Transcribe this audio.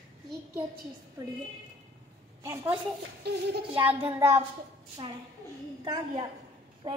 ये क्या चीज़ पड़ी है? फेंको से यार, गंदा आपको कहाँ गया?